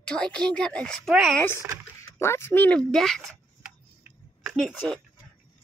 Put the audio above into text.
Toy Kingdom Express? What's mean of that? It's it.